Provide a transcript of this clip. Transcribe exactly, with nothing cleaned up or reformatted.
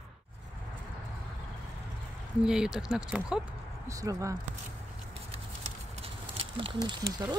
Я ее так ногтем хоп и срываю. Она, конечно, заросшая.